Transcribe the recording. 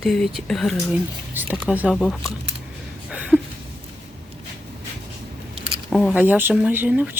9 гривень. Ось така забавка. О, а я вже майже навчилася.